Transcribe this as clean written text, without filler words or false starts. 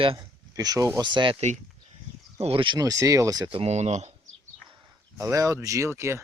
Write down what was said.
Пішов осетий. Ну, вручну сіялося, тому воно. Але от бджілки.